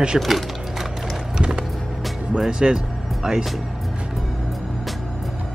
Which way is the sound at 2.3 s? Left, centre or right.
Right.